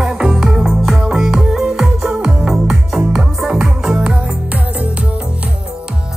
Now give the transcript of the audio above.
Em tình yêu trao đi hết trong lòng, chỉ đắm say không chờ ai ta giữa chốn.